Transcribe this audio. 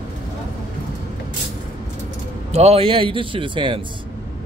Oh yeah, you did shoot his hands.